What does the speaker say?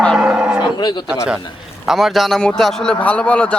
পারবে না, সংগ্রহ করতে পারবে না। আমার জানা মতে আসলে ভালো ভালো।